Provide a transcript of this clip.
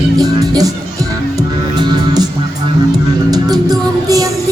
ตุ้มตุ้มเตียม.